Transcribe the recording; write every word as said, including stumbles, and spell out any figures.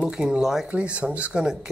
Looking likely, so I'm just gonna